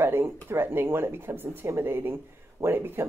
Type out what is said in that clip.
threatening, when it becomes intimidating, when it becomes